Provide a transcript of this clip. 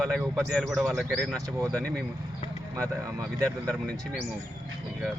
అలాగే ఉపాధ్యాయులు కూడా వాళ్ళ కెరీర్ నష్టపోవద్దని మేము మా విద్యార్థుల తరపు నుంచి మేము ఇక.